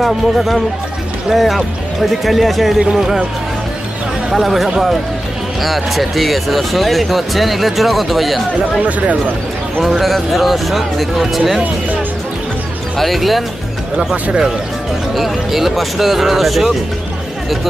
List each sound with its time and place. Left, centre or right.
0.0 s speech: centre
4.3 s speech: centre
5.6 s speech: centre
8.8 s speech: right
9.8 s speech: centre
12.9 s speech: centre
15.1 s speech: centre